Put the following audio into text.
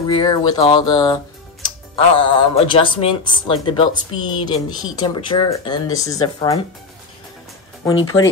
Rear with all the adjustments, like the belt speed and the heat temperature, and then this is the front. When you put it